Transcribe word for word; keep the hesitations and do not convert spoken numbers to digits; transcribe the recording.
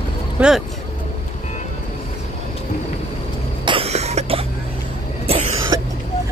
Look.